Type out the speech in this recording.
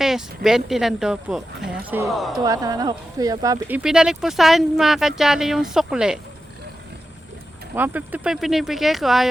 20 lang daw po. Kaya si tuwa naman ako kay Kuya Bobby. Ibinalik po sa akin, mga kajali, yung sukli. 155 binibigay ko. Ayaw.